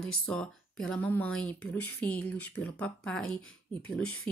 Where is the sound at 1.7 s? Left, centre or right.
Left.